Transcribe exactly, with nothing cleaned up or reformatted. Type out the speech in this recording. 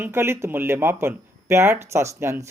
संकलित मूल्यमापन पॅट चाचण्यांचं.